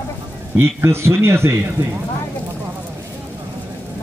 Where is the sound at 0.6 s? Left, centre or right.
Right.